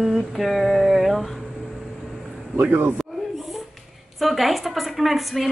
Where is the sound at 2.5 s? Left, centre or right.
Right.